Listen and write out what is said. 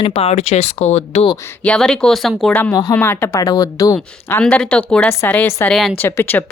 పాడు చేసుకోవద్దు. ఎవరి కోసం కూడా మొహమాట పడవద్దు. అందరితో కూడా సరే సరే అని చెప్పి.